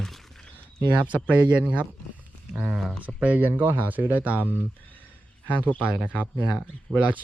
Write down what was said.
นี่ครับสเปรย์เย็นครับ สเปรย์เย็นก็หาซื้อได้ตาม ห้างทั่วไปนะครับนี่ฮะเวลา